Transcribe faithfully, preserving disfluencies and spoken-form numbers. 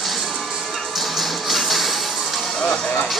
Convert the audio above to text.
Oh, hey.